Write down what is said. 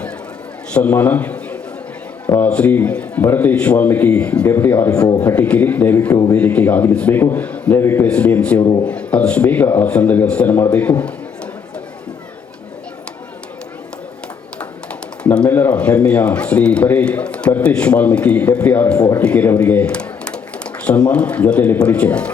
ಸನ್ಮಾನ. Shri Bharatesh Valmiki, deputy RFO Hattikeri, ದಯವಿಟ್ಟು ವೇದಿಕೆಗೆ ಆಗಮಿಸಬೇಕು. ದಯವಿಟ್ಟು SDMC ಅವರು ಆದಷ್ಟು ಬೇಗ ಆಸನದ ವ್ಯವಸ್ಥೆಯನ್ನು ಮಾಡಬೇಕು. ನಮ್ಮೆಲ್ಲರ ಹೆಮ್ಮೆಯ Shri Bharatesh Valmiki, deputy RFO Hattikeri ಅವರಿಗೆ ಸನ್ಮಾನ, ಜೊತೆಯಲ್ಲಿ ಪರಿಚಯ.